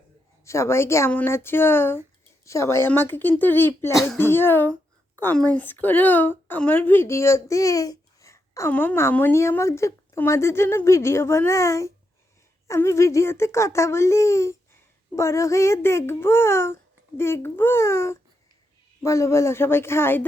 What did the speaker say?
সবাই কেমন আছো? সবাই আমাকে কিন্তু রিপ্লাই দিও, কমেন্টস করো আমার ভিডিওতে। আমার মামনি আমার তোমাদের জন্য ভিডিও বানায়, আমি ভিডিওতে কথা বলি। বড় হয়ে দেখবো দেখবো। বলো বলো, সবাইকে হাই।